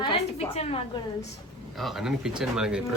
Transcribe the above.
పిచ్చని మాకు కూడా తెలుసు. అన్నని పిచ్చని మనకి ఎప్పుడు.